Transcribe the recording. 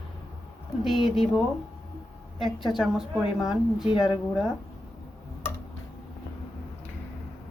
দিয়ে দিব 1 চা চামচ পরিমাণ জিরার গুঁড়া।